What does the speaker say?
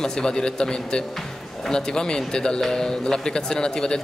Ma si va direttamente nativamente dall'applicazione nativa del